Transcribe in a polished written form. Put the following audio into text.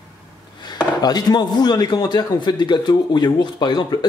Alors dites-moi vous dans les commentaires quand vous faites des gâteaux au yaourt par exemple,